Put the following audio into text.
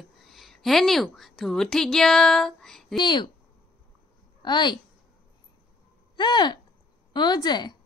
હે નીવ, તું ઉઠી ગયો? નીવ, ઓય, હા, હું છે.